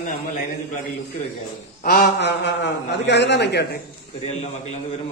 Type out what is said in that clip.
நம்ம lineage black look இருக்காது. அதுக்காக தான் நான் கேட்டேன். பெரிய மக்கள் வந்து விரும்ப.